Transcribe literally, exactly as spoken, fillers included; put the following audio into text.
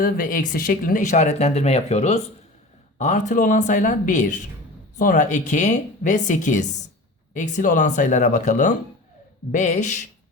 Ve eksi şeklinde işaretlendirme yapıyoruz. Artılı olan sayılar bir, sonra iki ve sekiz. Eksili olan sayılara bakalım. beş,